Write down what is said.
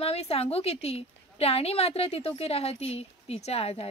मी सांगू किती, प्राणी मात्र तितुके राहती तिच्या आधारी.